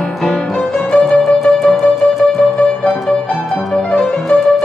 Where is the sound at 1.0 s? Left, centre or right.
Centre.